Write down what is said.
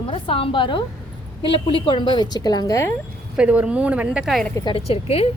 முறை சாம்பாரோ இல்லை புளிக்குழம்போ வச்சுக்கலாங்க. இப்போ இது ஒரு 3 வெண்டைக்காய் எனக்கு கிடச்சிருக்கு.